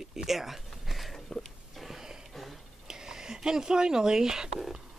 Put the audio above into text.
Yeah. And finally,